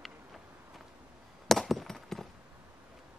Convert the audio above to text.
(no speech)